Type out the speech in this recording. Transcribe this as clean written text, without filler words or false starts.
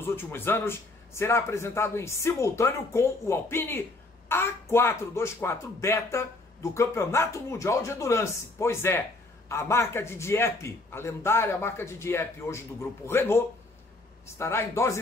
Nos últimos anos, será apresentado em simultâneo com o Alpine A424 Beta do Campeonato Mundial de Endurance. Pois é, a marca de Dieppe, a lendária marca de Dieppe, hoje do grupo Renault, estará em dose